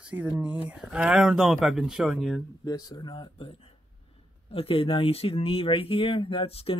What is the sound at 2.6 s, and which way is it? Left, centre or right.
Speech, centre.